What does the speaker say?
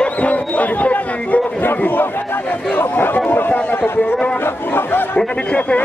Ripoti goli hili. Asante sana kwa kuelewa. Wana michezo.